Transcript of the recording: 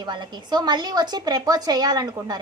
వాళ్ళకి. సో మళ్ళీ వచ్చి ప్రపోజ్ చేయాలనుకుంటున్నారు.